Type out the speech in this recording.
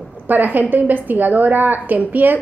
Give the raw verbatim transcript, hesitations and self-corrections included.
Para gente investigadora que empieza.